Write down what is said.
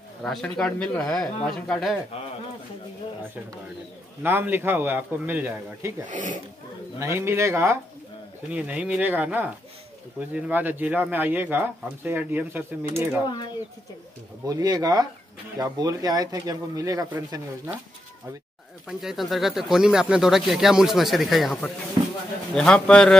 Ration card मिल रहा है? Ration card है? राशन कार्ड है, नाम लिखा हुआ है, आपको मिल जाएगा, ठीक है। नहीं मिलेगा, सुनिए, नहीं मिलेगा ना तो कुछ दिन बाद जिला में आइएगा, हमसे या डीएम सर से मिलिएगा, बोलिएगा कि आप बोल के आए थे कि हमको मिलेगा पेंशन योजना। अभी पंचायत अंतर्गत कोनी में आपने दौरा किया, क्या मूल समस्या दिखाई यहाँ पर? यहाँ पर।